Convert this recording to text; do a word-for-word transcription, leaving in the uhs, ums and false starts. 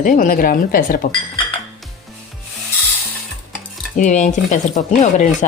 అదే వంద గ్రాములు పెసరపప్పు. ఇది వేయించిన పెసరపప్పుని ఒక రెండు.